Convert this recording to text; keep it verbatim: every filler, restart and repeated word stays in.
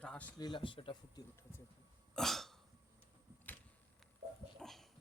রাসলীলা সেটা ফুটিয়ে উঠেছে।